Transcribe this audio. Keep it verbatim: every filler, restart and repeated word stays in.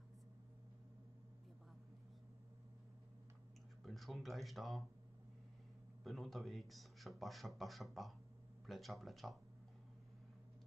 Wir brauchen dich. Ich bin schon gleich da. Bin unterwegs. Schepper, schepper, schepper. Plätscher, plätscher.